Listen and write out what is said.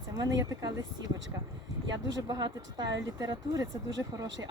У мене є така листівочка. Я дуже багато читаю літератури, це дуже хороший.